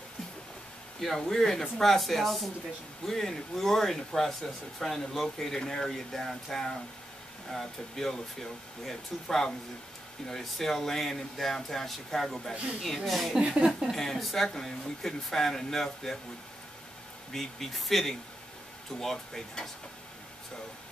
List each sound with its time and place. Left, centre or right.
1.0 s speech: centre
13.4 s a woman's voice: right
13.9 s speech: centre
17.3 s speech: centre